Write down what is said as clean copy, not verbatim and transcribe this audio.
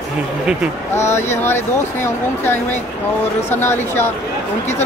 ये हमारे दोस्त हैं, हांगकांग से आए हुए हैं, और सना अली शाह उनकी तरफ।